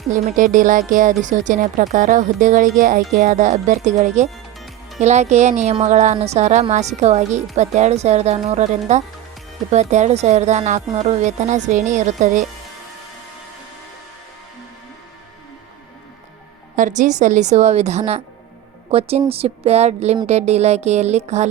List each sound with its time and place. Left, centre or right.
0.1 s a woman's voice: centre
9.7 s a woman's voice: centre
16.7 s a woman's voice: centre